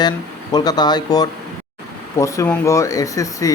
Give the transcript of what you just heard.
Kolkata high court, Paschimbanga SSC.